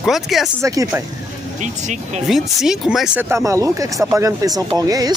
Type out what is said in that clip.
Quanto que é essas aqui, pai? 25, cara. 25? Mas você tá maluco? É que você tá pagando pensão pra alguém, é isso?